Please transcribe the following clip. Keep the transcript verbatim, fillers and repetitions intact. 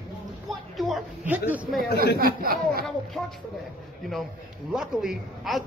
What do I hit this man with? I don't have a punch for that. You know, luckily, I